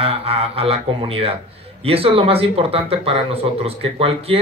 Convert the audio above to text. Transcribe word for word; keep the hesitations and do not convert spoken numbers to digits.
a, a la comunidad. Y eso es lo más importante para nosotros, que cualquier